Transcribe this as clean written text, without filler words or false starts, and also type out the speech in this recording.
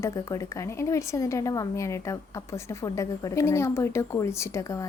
ഫുഡൊക്കെ കൊടുക്കുകയാണ്. എന്റെ വീട്ടിൽ ചെന്നിട്ട് എന്റെ മമ്മിയാണ് കേട്ടോ അപ്പൂസിന് ഫുഡൊക്കെ കൊടുക്കുന്നത്. പിന്നെ ഞാൻ പോയിട്ട് കുളിച്ചിട്ടൊക്കെ.